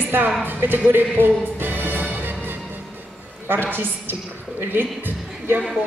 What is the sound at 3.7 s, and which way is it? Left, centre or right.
Speech, right.